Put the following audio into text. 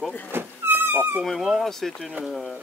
Alors pour mémoire, c'est une